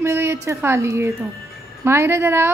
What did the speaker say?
मिल गई, अच्छे खा लिए तो। माहिरा जरा।